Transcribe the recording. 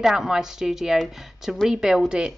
Out my studio to rebuild it.